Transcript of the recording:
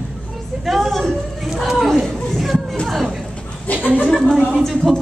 No, please don't do it. Please don't. I don't like, please don't call.